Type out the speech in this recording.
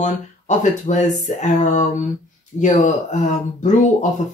Of het was je broer of een.